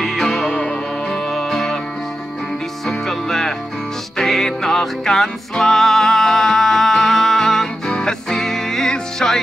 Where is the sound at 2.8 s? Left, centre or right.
Centre.